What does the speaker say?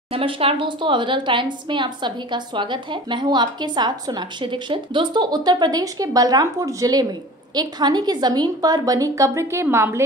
नमस्कार दोस्तों, अविरल टाइम्स में आप सभी का स्वागत है। मैं हूं आपके साथ सोनाक्षी दीक्षित। दोस्तों, उत्तर प्रदेश के बलरामपुर जिले में एक थाने की जमीन पर बनी कब्र के मामले